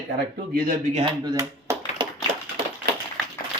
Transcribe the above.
Correct. Give the big hand to them.